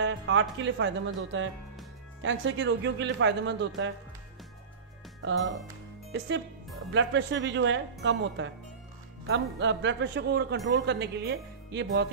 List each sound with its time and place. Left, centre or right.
0.0 s a man's voice: right
6.1 s a man's voice: right